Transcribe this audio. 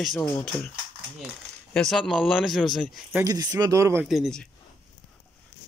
Geçtim o motoru. Niye? Ya satma Allah'ını seviyorsan. Ya git üstüme doğru bak delice.